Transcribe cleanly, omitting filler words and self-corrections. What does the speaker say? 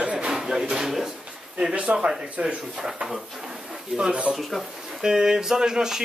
Jaki to jest? Wiesz co, high-tech, C6. Jest taka paczuszka? W zależności.